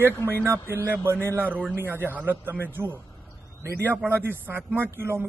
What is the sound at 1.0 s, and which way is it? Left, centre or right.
A man's voice, right.